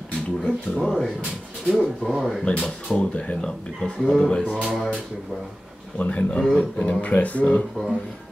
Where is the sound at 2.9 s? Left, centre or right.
Left.